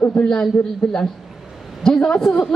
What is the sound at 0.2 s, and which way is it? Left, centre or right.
A man's voice, left.